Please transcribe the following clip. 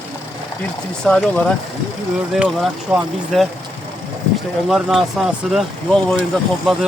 Bir timsali olarak, bir örneği olarak şu an biz de işte onların asasını yol boyunda topladığımız.